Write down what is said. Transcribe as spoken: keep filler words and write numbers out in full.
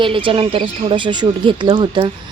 गेल्याच्या नंतरच थोडंसं शूट घेतलं होतं.